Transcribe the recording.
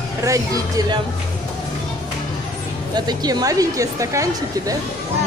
Родителям. А такие маленькие стаканчики, да?